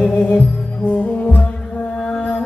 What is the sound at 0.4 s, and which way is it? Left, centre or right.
Music, left.